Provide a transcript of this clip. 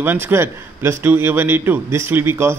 A1 square plus 2a1 a2, this will be cos.